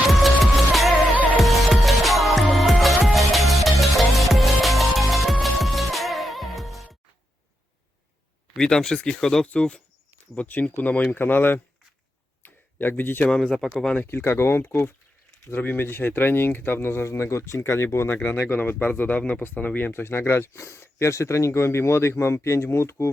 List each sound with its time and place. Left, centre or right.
0.7 s music: centre
1.1 s music: centre
1.4 s music: centre
8.5 s speech: centre; by 11.6 s left
12.4 s a sound: left
13.2 s speech: centre
13.9 s speech: left